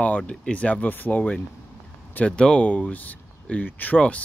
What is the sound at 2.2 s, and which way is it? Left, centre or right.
Speech, centre.